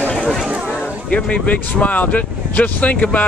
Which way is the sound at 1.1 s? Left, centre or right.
Left.